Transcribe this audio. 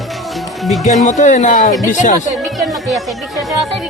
বিজ্ঞান মতে না বিশ্বাস? বিজ্ঞান মতে আছে, বিশ্বাসে আছে।